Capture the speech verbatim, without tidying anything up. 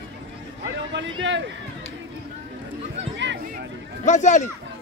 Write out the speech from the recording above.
Allez, on va l'aider. Vas-y, Ali.